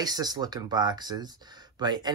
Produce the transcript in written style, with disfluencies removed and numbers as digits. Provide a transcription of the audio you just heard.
Nicest looking boxes by